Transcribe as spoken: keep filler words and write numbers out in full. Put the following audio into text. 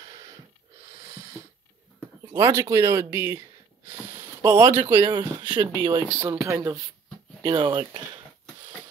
Logically, that would be... Well, logically, there should be, like, some kind of, you know, like...